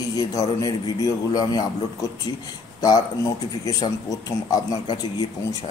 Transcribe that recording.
যে ধরনের ভিডিওগুলো আমি আপলোড করছি তার নোটিফিকেশান প্রথম আপনার কাছে গিয়ে পৌঁছায়।